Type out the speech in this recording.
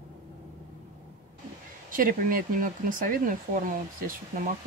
Череп имеет немного конусовидную форму, вот здесь вот на макушке.